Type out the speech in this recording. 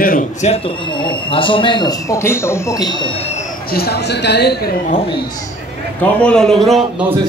¿Cierto? No, más o menos, un poquito, un poquito. Sí estamos cerca de él, pero más o menos. ¿Cómo lo logró? No se